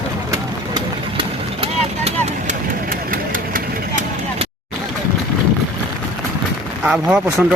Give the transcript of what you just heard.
আবহাওয়া প্রচণ্ড।